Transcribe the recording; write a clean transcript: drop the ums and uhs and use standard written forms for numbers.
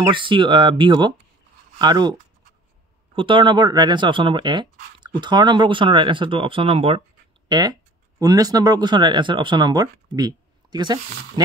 Number C B হ'ব। আৰু 17 number right answer option number A. 18 number কুৱেশ্যনৰ right এনচাৰটো option number A. 19 number question right answer option number B. ঠিক আছে।